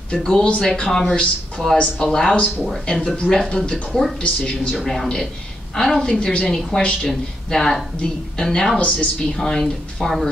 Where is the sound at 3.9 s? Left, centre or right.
Centre.